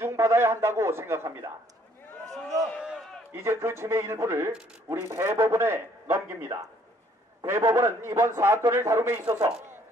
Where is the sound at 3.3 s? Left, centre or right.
Right.